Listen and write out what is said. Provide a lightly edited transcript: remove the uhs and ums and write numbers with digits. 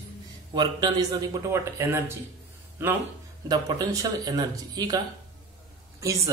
Work done is nothing but what? Energy. Now the potential energy ಈಗ is.